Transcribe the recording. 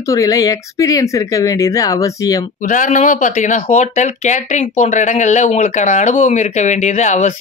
துறையில எக்ஸ்பீரியன்ஸ் இருக்க வேண்டியது அவசியம். உதாரணமா பார்த்தீங்கன்னா, ஹோட்டல், கேட்டரிங் போன்ற இடங்கள்ல உங்களுக்கான அனுபவம் இருக்க வேண்டியது அவசியம்.